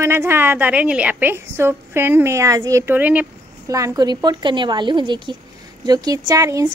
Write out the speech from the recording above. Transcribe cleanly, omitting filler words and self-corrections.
ना जहाँ दारे ᱧᱮᱞᱮᱜᱼᱟ ᱯᱮ। सो फ्रेंड, मैं आज ये टोरेनिया प्लांट को रिपोर्ट करने वाली हूँ जो कि 4 इंच।